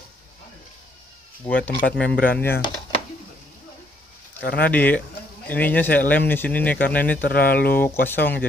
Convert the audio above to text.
Buat tempat membrannya. Karena di ininya saya lem di sini nih karena ini terlalu kosong.